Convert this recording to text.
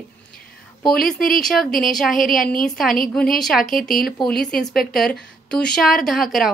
Police निरीक्षक दिनेश आहेर यांनी स्थानिक गुन्हे शाखेतील पोलीस इन्स्पेक्टर तुषार धाकराव.